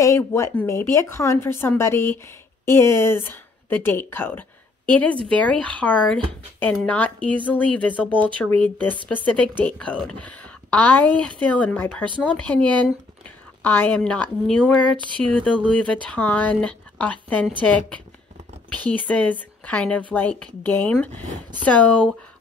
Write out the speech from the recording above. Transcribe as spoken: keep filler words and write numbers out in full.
What may be a con for somebody is the date code. It is very hard and not easily visible to read this specific date code. I feel, in my personal opinion, I am not newer to the Louis Vuitton authentic pieces kind of like game. So